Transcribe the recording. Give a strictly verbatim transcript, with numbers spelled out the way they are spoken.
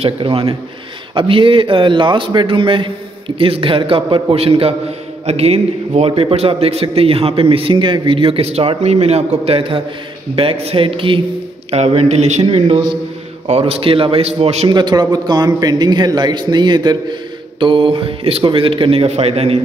Check करवाना है। अब ये लास्ट बेडरूम है इस घर का, अपर पोर्शन का। अगेन वॉलपेपर्स आप देख सकते हैं यहाँ पे मिसिंग है। वीडियो के स्टार्ट में ही मैंने आपको बताया था। बैक साइड की वेंटिलेशन विंडोज़ और उसके अलावा इस वॉशरूम का थोड़ा बहुत काम पेंडिंग है, लाइट्स नहीं है इधर, तो इसको विज़िट करने का फ़ायदा नहीं।